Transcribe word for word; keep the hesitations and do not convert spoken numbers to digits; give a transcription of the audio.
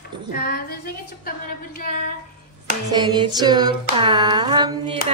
자, 생일 축하 한번 해보자. 생일 축하합니다.